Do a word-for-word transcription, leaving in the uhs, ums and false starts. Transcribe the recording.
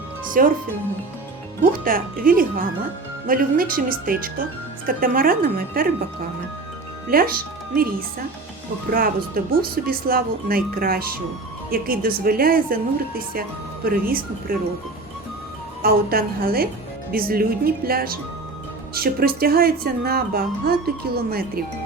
серфінгу. Бухта Вілігама – мальовниче містечко з катамаранами та рибаками. Пляж Міріса по праву здобув собі славу найкращого, який дозволяє зануритися в первісну природу. А у Тангале безлюдні пляжі, що простягаються на багато кілометрів.